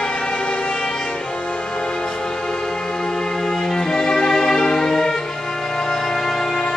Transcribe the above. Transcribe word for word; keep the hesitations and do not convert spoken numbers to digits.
(no speech)